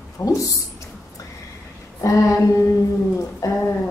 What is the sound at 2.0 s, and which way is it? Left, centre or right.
A woman's voice, left.